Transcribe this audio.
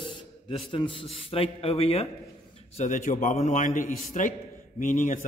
Distance straight over here so that your bobbin winder is straight, meaning it's